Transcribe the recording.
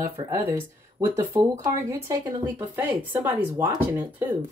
For others. With the Fool card, you're taking a leap of faith. Somebody's watching it too.